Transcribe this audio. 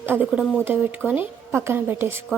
అది కూడా మూత పెట్టుకొని పక్కన పెట్టేసుకోండి.